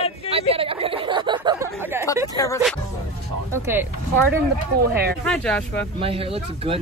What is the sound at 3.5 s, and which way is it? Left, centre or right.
Speech, centre.